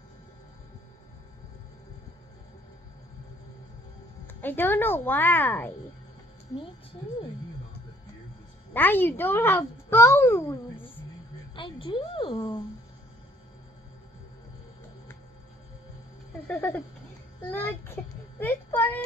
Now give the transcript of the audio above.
I don't know why. Me too. Now you don't have bones. I do. Look, this part.